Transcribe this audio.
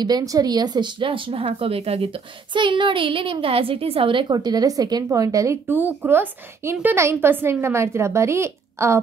Debenture years ಎಷ್ಟಿದೆ ಅಷ್ಟನ್ನ ಹಾಕೋಬೇಕಾಗಿತ್ತು. So ಇಲ್ಲಿ ನೋಡಿ, ಇಲ್ಲಿ ನಿಮ್ಗೆ as it is ಅವರೇ ಕೊಟ್ಟಿದ್ದಾರೆ. ಸೆಕೆಂಡ್ ಪಾಯಿಂಟಲ್ಲಿ 2 crores into 9%ನ ಮಾಡ್ತೀರಾ. ಬರೀ.